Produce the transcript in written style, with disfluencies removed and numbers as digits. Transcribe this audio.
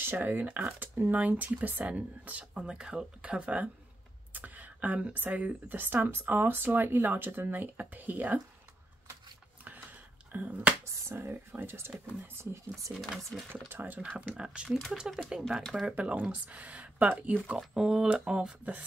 Shown at 90% on the cover. So the stamps are slightly larger than they appear. So if I just open this, you can see I was a little bit tired and haven't actually put everything back where it belongs. But you've got all of the